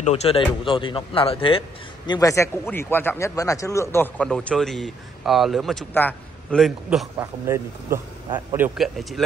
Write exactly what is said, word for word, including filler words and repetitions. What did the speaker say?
Đồ chơi đầy đủ rồi thì nó cũng là lợi thế. Nhưng về xe cũ thì quan trọng nhất vẫn là chất lượng thôi. Còn đồ chơi thì uh, nếu mà chúng ta lên cũng được và không lên thì cũng được. Đấy, có điều kiện để chị lên.